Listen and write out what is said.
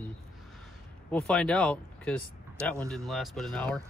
We'll find out, because that one didn't last but an hour.